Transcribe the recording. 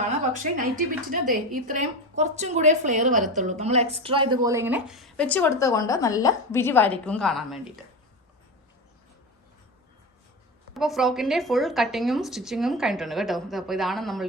പക്ഷേ നൈറ്റി ബിറ്റിന് ദേ ഇത്രയും കുറച്ചും കൂടെ ഫ്ലെയർ വരത്തുള്ളൂ. നമ്മൾ എക്സ്ട്രാ ഇതുപോലെ ഇങ്ങനെ വെച്ച് കൊടുത്തത് കൊണ്ട് നല്ല വിരിവായിരിക്കും കാണാൻ വേണ്ടിയിട്ട്. അപ്പോൾ ഫ്രോക്കിന്റെ ഫുൾ കട്ടിങ്ങും സ്റ്റിച്ചിങ്ങും കഴിഞ്ഞിട്ടുണ്ട് കേട്ടോ. അപ്പോൾ ഇതാണ്.